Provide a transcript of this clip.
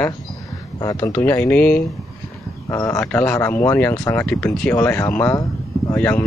Nah, tentunya ini adalah ramuan yang sangat dibenci oleh hama yang.